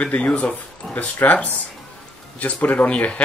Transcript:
With the use of the straps, just put it on your head.